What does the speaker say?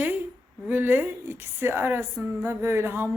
Böyle ikisi arasında böyle hamur.